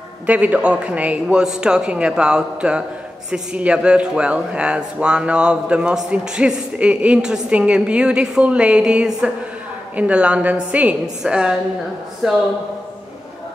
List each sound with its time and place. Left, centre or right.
0.3 s speech: centre